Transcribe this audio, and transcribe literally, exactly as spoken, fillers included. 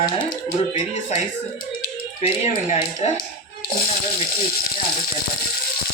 நான் ஒரு பெரிய சைஸ் பெரிய வெங்காயத்தை சின்னதாக வெட்டி வச்சுட்டு அதை சேர்த்தேன்.